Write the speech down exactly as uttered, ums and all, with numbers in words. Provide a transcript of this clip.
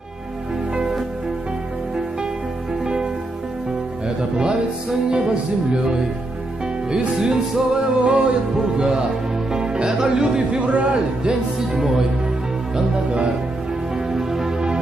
Это плавится небо с землей, и свинцовая воет пурга. Это лютый февраль, день седьмой, Кандагар.